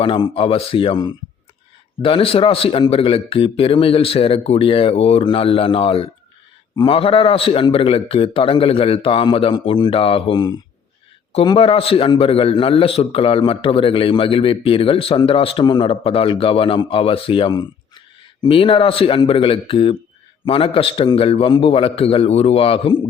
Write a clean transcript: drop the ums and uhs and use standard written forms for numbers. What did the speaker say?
கவனம் அவசியம். தனுசு ராசி அன்பர்களுக்கு பெருமைகள் சேரக்கூடிய ஓர் நல்ல நாள். மகர ராசி அன்பர்களுக்கு தடங்கல்கள் தாமதம் உண்டாகும். கும்பராசி அன்பர்கள் நல்ல சொற்களால் மற்றவர்களை மகிழ்விப்பீர்கள். சந்திராஷ்டமம் நடப்பதால் கவனம் அவசியம். மீனராசி அன்பர்களுக்கு மனக்கஷ்டங்கள், வம்பு வழக்குகள் உருவாகும்.